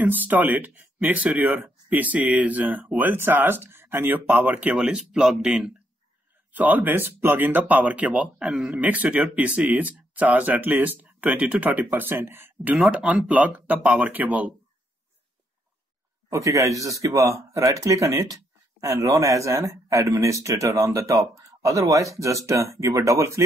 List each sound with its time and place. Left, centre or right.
0.0 s speech: right
4.7 s speech: centre
6.5 s speech: right
8.8 s speech: centre
12.7 s speech: centre
16.3 s speech: right